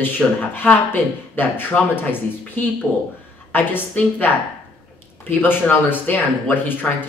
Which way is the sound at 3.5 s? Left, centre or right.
Left.